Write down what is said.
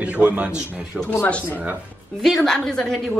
Ich hol meins schnell. Ich glaub, das ist besser, ja. Während André sein Handy holt,